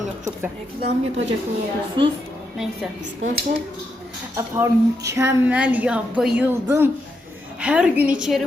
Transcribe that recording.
Yok, çok güzel. Reklam yapacaklar. Sus. Neyse. Sponsor. Pardon, mükemmel ya, bayıldım. Her gün içerim.